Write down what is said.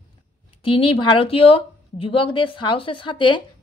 তিনি ভারতীয় যুবকদের সাহসের সাথে।